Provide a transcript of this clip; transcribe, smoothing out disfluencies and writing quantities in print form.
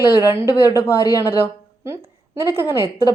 രണ്ടുപേരുടെ ഭാര്യയാണല്ലോ. നിനക്കങ്ങനെ എത്ര